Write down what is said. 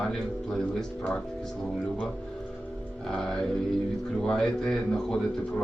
Плейлист практики Славолюба. І відкриваєте, знаходите.